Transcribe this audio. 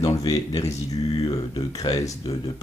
D'enlever les résidus de graisse, de